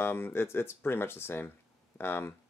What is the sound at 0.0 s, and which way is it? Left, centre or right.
Speech, left.